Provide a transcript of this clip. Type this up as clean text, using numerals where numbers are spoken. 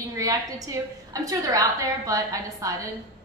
Reacted to. I'm sure they're out there, but I decided